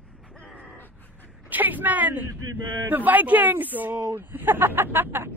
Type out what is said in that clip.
Cavemen! The Vikings!